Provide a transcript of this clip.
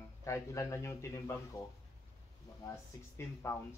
Kahit ilan lang yung tinimbang ko, mga 16 pounds.